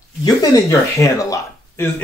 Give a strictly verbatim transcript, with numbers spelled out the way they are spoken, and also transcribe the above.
You've been in your head a lot. Is,